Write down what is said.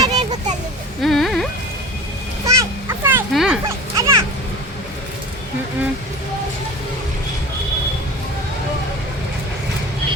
હમ. હમ. હમ.